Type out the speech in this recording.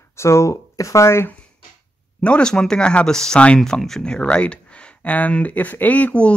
So if I notice one thing, I have a sine function here, right? And if a equals